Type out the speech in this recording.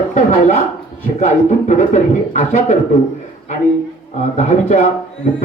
व्हायला शिका. इथून पुढे तरी ही आशा करतो आणि 10वीच्या.